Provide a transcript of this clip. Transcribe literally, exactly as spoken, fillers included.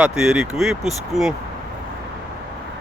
П'ятий рік випуску.